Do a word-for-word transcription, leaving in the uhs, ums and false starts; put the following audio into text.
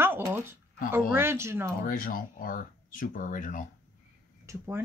Not old. Not old. Original. Original or super original. two point.